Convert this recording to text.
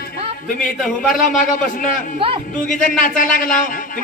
तुम्ही इथं उभारला मागापासून, दोघी जण नाचा लागला.